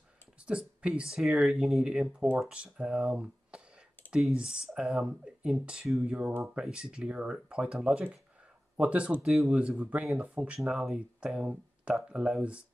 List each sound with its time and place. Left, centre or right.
0.5 s speech: centre
1.2 s speech: centre
1.9 s speech: centre
6.6 s speech: centre
9.2 s speech: centre
9.5 s speech: right